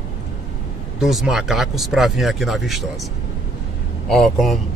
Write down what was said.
dos Macacos para vir aqui na Vistosa. Ó, como.